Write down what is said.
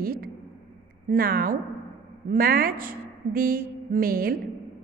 Now match the male.